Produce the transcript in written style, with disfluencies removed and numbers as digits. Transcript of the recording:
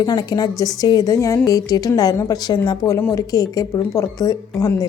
കണക്കിന് അഡ്ജസ്റ്റ് ചെയ്ത് ഞാൻ കയറ്റിയിട്ടുണ്ടായിരുന്നു. പക്ഷെ എന്നാൽ പോലും ഒരു കേക്ക് എപ്പോഴും പുറത്ത് വന്നിരുന്നു.